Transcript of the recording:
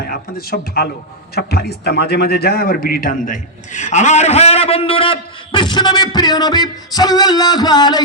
আপনাদের সব ভালো, সব ফারিস্তা, মাঝে মাঝে যায় আবার বিড়ি টান দেয়। আমার ভাইয়ারা বন্ধুরা, বিশ্বনবী প্রিয় নবী সাল্লাল্লাহু আলাইহি।